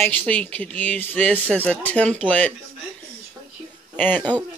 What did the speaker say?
Actually, you could use this as a template. And, oh,